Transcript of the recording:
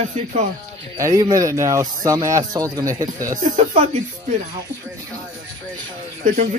Your car. Any minute now, some asshole's gonna hit this. Fucking spit out. Here comes the